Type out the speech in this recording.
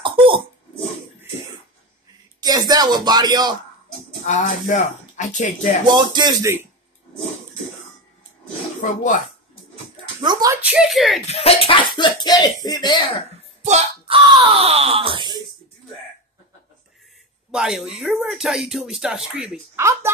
Oh. Guess that one, Mario. No. I can't guess. Walt Disney. For what? Robot Chicken! I got you again in there. But, ah! Mario, you remember the time you told me stop screaming? I'm not.